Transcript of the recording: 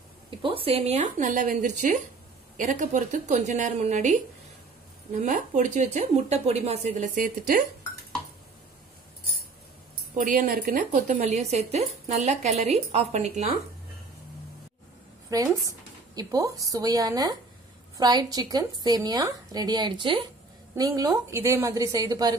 இப்போ சேமியா நல்லா வெந்துருச்சு. இறக்க போறதுக்கு கொஞ்ச நேரம் முன்னாடி நம்ம பொடிச்சு வச்ச முட்டை பொடி மாசு இதுல சேர்த்துட்டு பொடியா நறுக்குன கொத்தமல்லியும் சேர்த்து நல்லா கிளறி ஆஃப் பண்ணிக்கலாம். ஃப்ரெண்ட்ஸ், இப்போ சுவையான ஃப்ரைட் சிக்கன் சேமியா ரெடி ஆயிடுச்சு. நீங்களும் இதே மாதிரி செய்து பாருங்க.